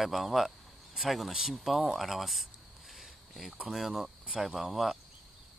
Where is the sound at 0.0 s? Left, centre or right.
Centre.